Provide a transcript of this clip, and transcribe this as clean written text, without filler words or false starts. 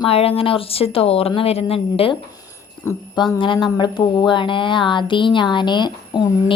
മഴ അങ്ങനെ കുറച്ച് തോർന്ന് വരുന്നുണ്ട്. അപ്പം അങ്ങനെ നമ്മൾ പോവുകയാണ്. ആദ്യം ഞാൻ, ഉണ്ണി.